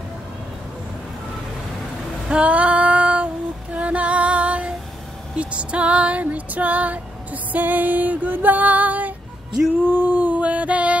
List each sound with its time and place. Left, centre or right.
2.2 s female singing: right
5.3 s music: right
9.8 s a sound: right